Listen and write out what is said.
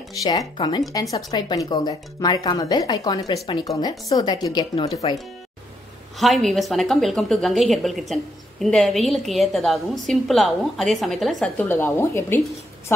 Share, comment and subscribe பண்ணிக்கோங்க. மறக்காம bell ஐகானை பிரஸ் பண்ணிக்கோங்க so that you get notified. Hi viewers, வணக்கம். Welcome to Gangai herbal kitchen. இந்த வெயிலுக்கு ஏற்றதாகவும் சிம்பிளாகவும் அதே சமயத்தில் சத்துள்ளதாகவும் எப்படி